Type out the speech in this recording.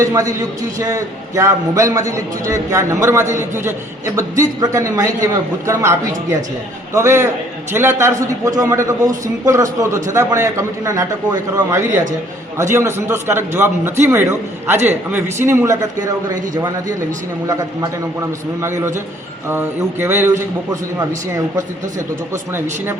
માંથી લીક થયું છે, કયા મોબાઈલમાંથી લીક થયું છે, કયા નંબરમાંથી લીક થયું છે, એ બધી જ પ્રકારની માહિતી અમે ભૂતકાળમાં આપી ચૂક્યા છીએ. તો હવે છેલ્લા તાર સુધી પહોંચવા માટે તો બહુ સિમ્પલ રસ્તો હતો, છતાં પણ એ કમિટીના નાટકો એ કરવામાં આવી રહ્યા છે. હજી અમને સંતોષકારક જવાબ નથી મળ્યો. આજે અમે વીસીની મુલાકાત કર્યા વગર અહીંથી જવાના નથી, એટલે વીસીની મુલાકાત માટેનો પણ અમે સમય માગેલો છે. એવું કહેવાય રહ્યું છે કે બપોર સુધીમાં વીસી અહીંયા ઉપસ્થિત થશે, તો ચોક્કસપણે વીસીને.